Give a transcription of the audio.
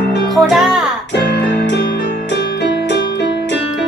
โคด้า